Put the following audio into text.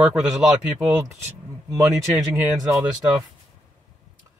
Work where there's a lot of people, money changing hands and all this stuff.